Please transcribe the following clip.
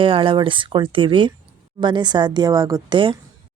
ಅಳವಡಿಸ್ಕೊಳ್ತೀವಿ, ತುಂಬಾ ಸಾಧ್ಯವಾಗುತ್ತೆ.